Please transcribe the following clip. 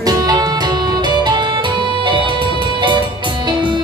(no speech)